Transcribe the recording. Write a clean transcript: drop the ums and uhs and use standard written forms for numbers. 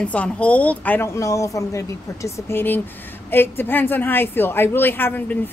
On hold. I don't know if I'm going to be participating. It depends on how I feel. I really haven't been